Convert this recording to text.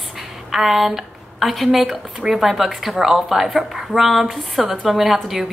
And I can make 3 of my books cover all 5 prompts, so that's what I'm gonna have to do.